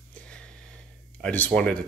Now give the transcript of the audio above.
I just wanted to